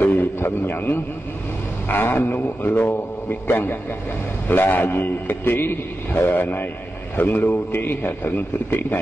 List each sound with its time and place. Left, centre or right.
0.0 s a man's voice: left